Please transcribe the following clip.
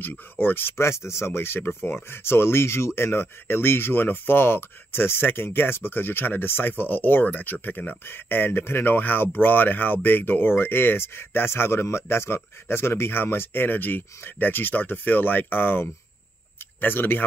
You or expressed in some way, shape, or form. So it leaves you in a fog to second guess because you're trying to decipher an aura that you're picking up. And depending on how broad and how big the aura is, that's going to be how much energy that you start to feel like, that's going to be how